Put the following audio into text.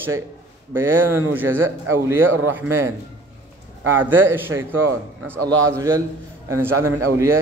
بيان جزاء أولياء الرحمن أعداء الشيطان. نسأل الله عز وجل أن يجعلنا من أولياء.